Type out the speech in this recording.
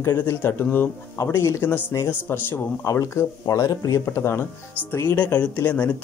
കഴുത്തിൽ തട്ടുന്നതും അവിടെ ഏൽക്കുന്ന സ്നേഹസ്പർശവും അവൾക്ക് വളരെ പ്രിയപ്പെട്ടതാണ്. സ്ത്രീയുടെ കഴുത്തിലെ